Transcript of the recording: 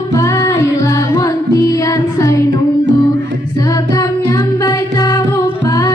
Pai lamon tian sai nunggu, sekam nyambai tarupai.